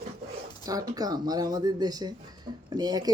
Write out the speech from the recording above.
টাটকা আম। আর আমাদের দেশে মানে এক।